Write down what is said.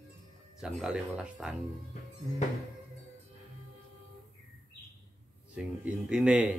Jam 12 tangi. Sing intine.